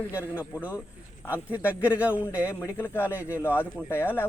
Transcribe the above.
జరిగినప్పుడు అంత దగ్గరగా ఉండే మెడికల్ కాలేజీలో ఆదుకుంటాయా?